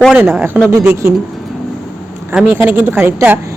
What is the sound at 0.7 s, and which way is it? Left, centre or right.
Speech, right.